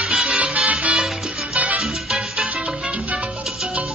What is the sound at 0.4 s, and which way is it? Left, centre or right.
Salsa music, right.